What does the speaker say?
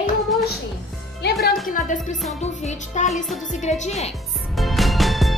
Homogêneo. Lembrando que na descrição do vídeo está a lista dos ingredientes.